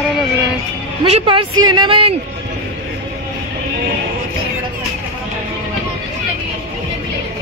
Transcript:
लग रहा है। मुझे पर्स लेना है मयंक।